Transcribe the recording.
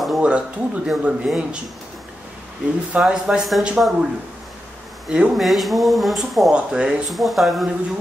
Tudo dentro do ambiente, ele faz bastante barulho. Eu mesmo não suporto, é insuportável o nível de